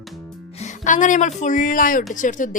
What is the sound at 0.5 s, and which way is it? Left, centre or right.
Speech, left.